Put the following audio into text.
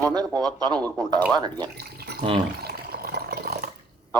మీద పోతాను ఊరుకుంటావా అని అడిగాను.